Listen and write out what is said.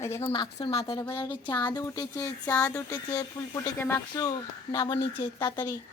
এই দেখুন মাকসুর মাথার উপরে একটা চাঁদ উঠেছে, চাঁদ উঠেছে, ফুল ফুটেছে। মাকসু নামো নিচে তাড়াতাড়ি।